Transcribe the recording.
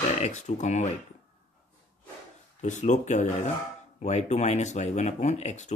X2 comma y2। तो slope क्या हो जाएगा, y2 minus y1 upon x2।